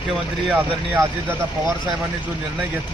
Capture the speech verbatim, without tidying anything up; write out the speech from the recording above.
मुख्यमंत्री आदरणीय अजितदादा पवार साहेबांनी जो निर्णय घेतला.